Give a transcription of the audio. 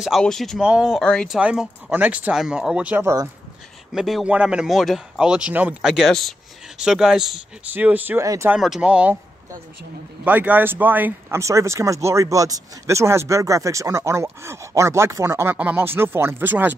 I will see you tomorrow or anytime or next time or whichever. Maybe when I'm in the mood, I'll let you know, I guess. So guys, see you anytime or tomorrow. Doesn't show nothing. Bye guys, bye. I'm sorry if this camera's blurry, but this one has better graphics on a black phone, on my mom's new phone. This one has